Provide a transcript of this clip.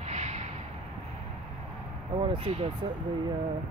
I want to see the.